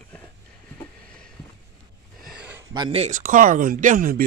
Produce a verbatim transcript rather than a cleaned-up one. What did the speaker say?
My next car gonna definitely be.